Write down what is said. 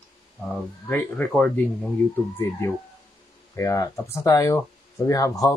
Recording ng YouTube video. Kaya tapos na tayo. So we have Hulk.